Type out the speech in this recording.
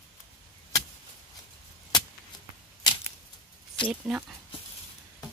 เสร็จเนาะ